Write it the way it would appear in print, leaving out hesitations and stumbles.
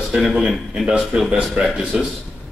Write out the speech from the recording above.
Sustainable Industrial Best Practices.